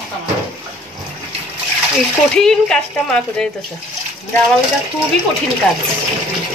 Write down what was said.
এই কঠিন কাজটা মা করে দিতেছে, আমার লেগে খুবই কঠিন কাজ।